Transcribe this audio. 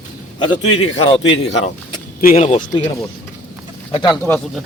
আচ্ছা, তুই এদিকে খারাও, তুই এদিকে খারাও, তুই এখানে বস, তুই এখানে বস। টান তো বাসুরটা।